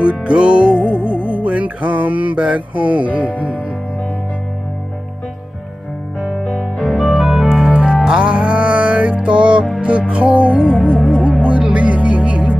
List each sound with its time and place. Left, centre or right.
0.0 s music: right
3.3 s speech: right
6.8 s organ: centre
7.4 s music: centre; by 10.7 s right
11.0 s music: centre
11.4 s music: right